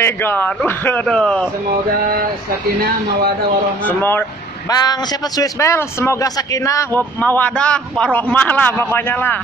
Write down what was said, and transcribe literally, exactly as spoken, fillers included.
Waduh. Semoga sakinah mawadah warohmah. Semoga Bang siapa Swiss Bell, semoga sakinah mawadah warohmah lah pokoknya lah.